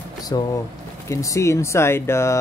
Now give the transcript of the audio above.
So you can see inside the